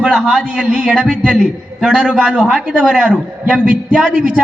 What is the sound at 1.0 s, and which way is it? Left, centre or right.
Speech, centre.